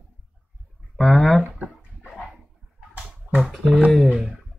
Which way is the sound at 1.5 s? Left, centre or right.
Right.